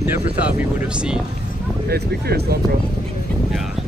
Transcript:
Never thought we would have seen. Hey, speak for yourself, bro. Yeah.